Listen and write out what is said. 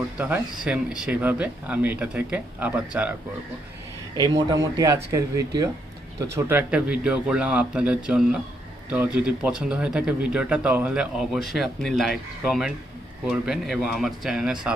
করতে হয় সেম সেইভাবে আমি এটা থেকে আবার চারা করব। এই মোটামুটি আজকের ভিডিও। তো ছোট একটা ভিডিও করলাম আপনাদের জন্য। তো যদি পছন্দ হয়ে থাকে ভিডিওটা তাহলে অবশ্যই আপনি লাইক কমেন্ট করবেন এবং আমার চ্যানেলে।